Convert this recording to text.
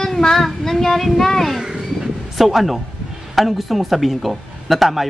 Ma, nangyari na eh. So ano? Anong gusto mong sabihin ko? Na tama.